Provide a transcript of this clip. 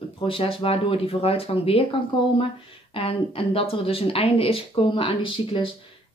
Proces waardoor die vooruitgang weer kan komen. En dat er dus een einde is gekomen aan die cyclus.